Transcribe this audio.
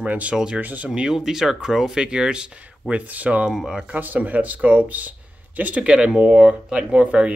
Soldiers and some new, these are crow figures with some custom head sculpts, just to get a more variation.